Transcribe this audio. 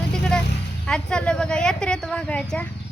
तिकडं आज चाललोय बघा यात्रेत वाघळाच्या.